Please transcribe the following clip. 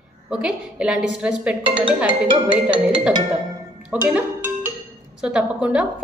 Okay, ఎలాంటి stress పెట్టుకోకండి, హ్యాపీగా వెయిట్ అనేది తగ్గుతారు. ఓకేనా? సో తప్పకుండా.